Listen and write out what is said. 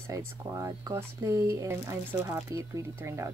Squad cosplay, and I'm so happy it really turned out.